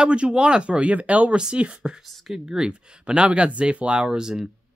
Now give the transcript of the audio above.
Would you want to throw? You have L receivers. Good grief. But now we got Zay Flowers and